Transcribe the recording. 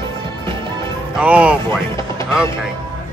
Oh boy. Okay.